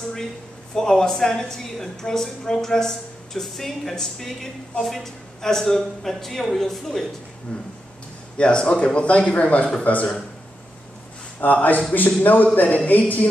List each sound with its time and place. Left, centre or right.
0.7 s a woman's voice: centre
8.4 s speech: left
11.4 s a man's voice: left